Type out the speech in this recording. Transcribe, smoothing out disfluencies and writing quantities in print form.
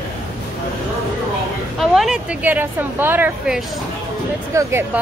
I wanted to get us some butterfish. Let's go get